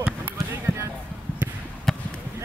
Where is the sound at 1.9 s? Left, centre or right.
Centre.